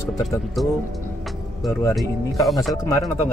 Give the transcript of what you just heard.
Tertentu baru hari ini, kalau nggak salah kemarin atau.